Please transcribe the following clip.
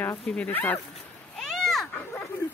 आप भी मेरे साथ।